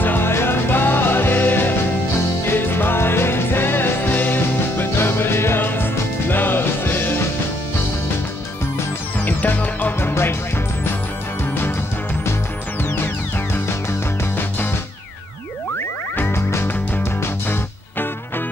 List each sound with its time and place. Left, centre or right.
0.0 s music: left
9.2 s music: left
16.2 s music: left